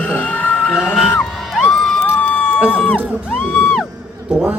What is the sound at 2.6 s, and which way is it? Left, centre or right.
Speech, centre.